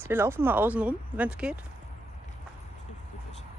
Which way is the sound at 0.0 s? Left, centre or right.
Centre.